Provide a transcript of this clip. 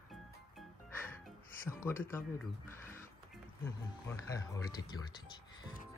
そこで食べる？うんうん、はい、降りてき降りてき。